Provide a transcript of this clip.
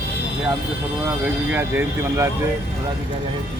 हे आमचे सर्व वेगवेगळ्या जयंती मंडळाचे पदाधिकारी आहेत.